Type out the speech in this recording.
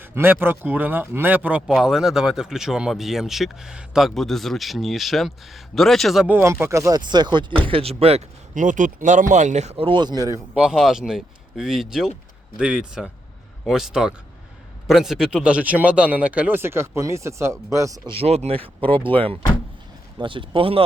Не прокурено, не пропалене. Давайте включу вам об'ємчик. Так буде зручніше. До речі, забув вам показати, це хоч і хетчбек, ну тут нормальних розмірів багажний відділ. Дивіться, ось так. В принципі, тут навіть чемодани на колесиках помістяться без жодних проблем. Значить, погнали.